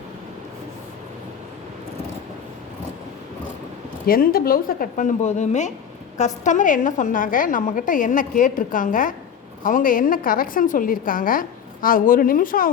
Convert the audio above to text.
எந்த ப்ளவுஸை cut பண்ணும்போதுமே customer என்ன சொன்னாங்க, நம்மக்கிட்ட என்ன கேட்டிருக்காங்க, அவங்க என்ன கரெக்ஷன் சொல்லியிருக்காங்க, அது ஒரு நிமிஷம்.